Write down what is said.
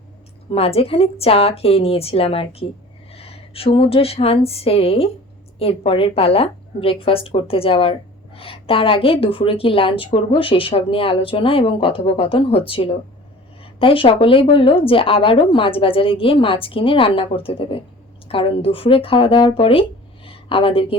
মাঝে খানিক চা খেয়ে নিয়েছিলাম আর কি। সমুদ্রে স্নান সেরে এরপরের পালা ব্রেকফাস্ট করতে যাওয়ার। তার আগে দুপুরে কি লাঞ্চ করব সেসব নিয়ে আলোচনা এবং কথোপকথন হচ্ছিল। তাই সকলেই বলল যে আবারও মাছ বাজারে গিয়ে মাছ কিনে রান্না করতে দেবে, কারণ দুপুরে খাওয়া দাওয়ার পরেই আমাদের।